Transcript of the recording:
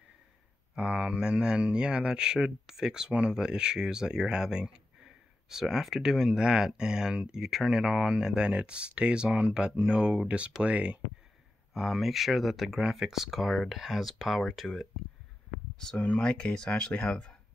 And then, yeah, that should fix one of the issues that you're having. So after doing that, and you turn it on and then it stays on but no display, make sure that the graphics card has power to it. So in my case, I actually have